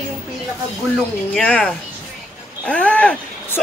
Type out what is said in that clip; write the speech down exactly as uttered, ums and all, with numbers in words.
Yung pinakagulong niya. Ah! So,